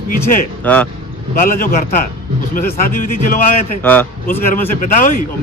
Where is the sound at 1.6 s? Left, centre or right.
Left.